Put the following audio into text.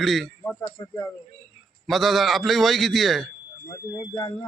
मग आपली वय किती आहे? माझं वय 92.